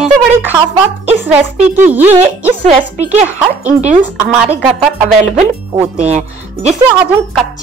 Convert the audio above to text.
सबसे बड़ी खास बात इस रेसिपी की ये है, इस रेसिपी के हर इंग्रेडिएंट्स हमारे घर पर अवेलेबल होते हैं, जिसे आज हम कच्चे।